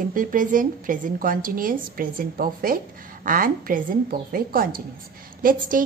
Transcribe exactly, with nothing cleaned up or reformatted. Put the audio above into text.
Simple present, present continuous, present perfect and present perfect continuous. Let's take